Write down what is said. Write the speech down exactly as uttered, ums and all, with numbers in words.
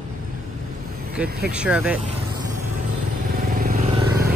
Good picture of it.